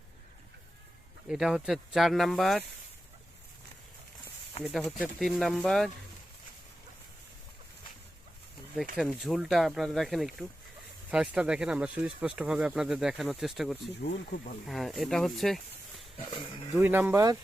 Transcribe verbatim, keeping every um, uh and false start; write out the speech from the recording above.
এটা হচ্ছে চার নাম্বার, এটা হচ্ছে তিন নাম্বার। দেখছেন ঝুলটা আপনারা দেখেন, একটু সাইজটা দেখেন, আমরা সুস্পষ্টভাবে আপনাদের দেখানোর চেষ্টা করছি। ঝুল খুব ভালো। হ্যাঁ, এটা হচ্ছে দুই নাম্বার।